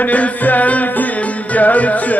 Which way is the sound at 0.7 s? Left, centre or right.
Left.